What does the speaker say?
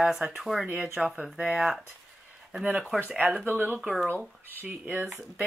As I tore an edge off of that. And then, of course, added the little girl. She is